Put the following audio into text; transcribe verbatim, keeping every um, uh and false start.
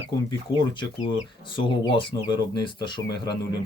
Комбікормчику свого власного виробництва, що ми гранулюємо.